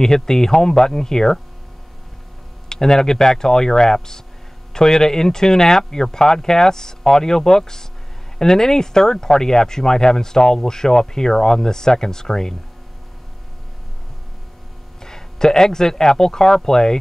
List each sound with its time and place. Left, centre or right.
0.0 s speech: centre
2.7 s speech: centre
15.0 s speech: centre